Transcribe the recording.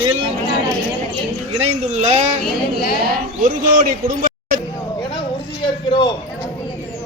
இணைந்துள்ள 1 கோடி குடும்ப என உறுதியேற்கிறோம்.